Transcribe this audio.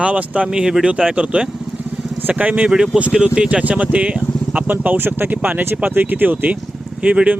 वाजता मी हे व्हिडिओ तयार करतोय. सकाळी मी व्हिडिओ पोस्ट केली होती, ज्याच्यामध्ये आपण पाहू शकता की पाण्याची पातळी किती होती. ही व्हिडिओ.